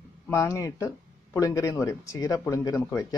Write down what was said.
മാങ്ങയിട്ട് പുളിങ്കറി എന്ന് പറയും. ചീര പുളിങ്കറി നമുക്ക് വയ്ക്കാം.